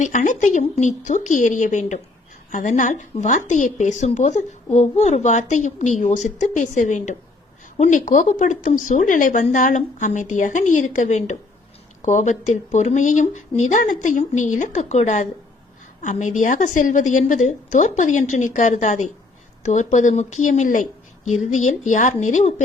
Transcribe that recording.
அனைத்தையும் நீ தூக்கி எறிய வேண்டும். அதனால் வார்த்தையை பேசும்போது ஒவ்வொரு வார்த்தையும் நீ யோசித்து பேச வேண்டும். உன்னை கோபப்படுத்தும் சூழ்நிலை வந்தாலும் அமைதியாக நீ இருக்க வேண்டும். கோபத்தில் பொறுமையையும் நிதானத்தையும் நீ இழக்கக்கூடாது. அமைதியாக செல்வது என்பது தோற்பது என்று நீ கருதாதே. தோற்பது முக்கியமில்லை, இறுதியில் யார் நிறைவு